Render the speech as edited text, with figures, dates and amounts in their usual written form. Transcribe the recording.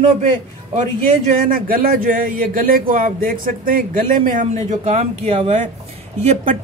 पे। और ये जो है ना गला जो है, ये गले को आप देख सकते हैं, गले में हमने जो काम किया हुआ है ये।